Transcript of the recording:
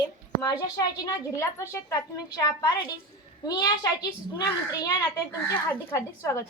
माझ्या शाळेचे नाव जिल्हा परिषद प्राथमिक शाळा पारडी. मी या शाळेची सूचना मंत्री या नात्याने तुमचे हार्दिक हार्दिक स्वागत.